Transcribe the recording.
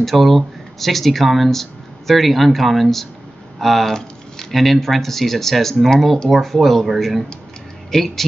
In total, 60 commons, 30 uncommons, and in parentheses it says normal or foil version, 18.